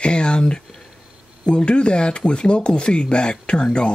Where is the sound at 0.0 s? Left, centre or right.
Left.